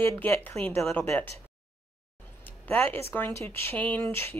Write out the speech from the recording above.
Did get cleaned a little bit. That is going to change.